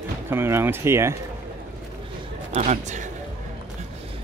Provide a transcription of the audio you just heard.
Coming around here, and